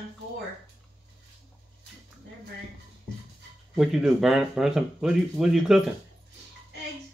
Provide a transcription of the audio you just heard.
Four. They're burnt. What you do? Burn some? What are you cooking? Eggs.